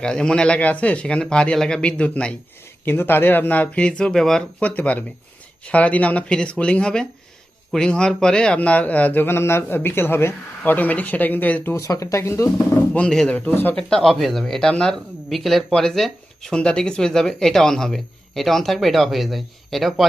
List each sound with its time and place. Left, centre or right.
0.0 s speech: centre
2.8 s a man's voice: left; by 4.4 s centre
4.6 s a man's voice: centre
11.7 s speech: left
12.9 s a man's voice: centre
13.7 s speech: centre